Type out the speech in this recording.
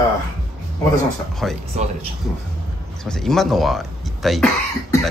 お待たせしました。はい。すいませんでした。すいません、今のは一体何？